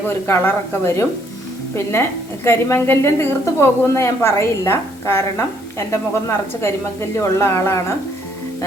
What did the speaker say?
ഒരു കളറൊക്കെ വരും. പിന്നെ കരിമംഗല്യം തീർത്തു പോകുമെന്ന് ഞാൻ പറയില്ല, കാരണം എന്റെ മുഖം നിറച്ച് കരിമംഗല്യം ഉള്ള ആളാണ്.